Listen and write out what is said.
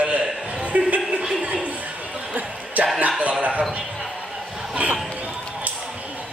เลย จัดหนักตลอดเวลาครับ